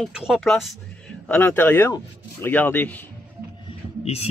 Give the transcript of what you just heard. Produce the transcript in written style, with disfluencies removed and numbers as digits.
Trois places à l'intérieur. Regardez. Ici.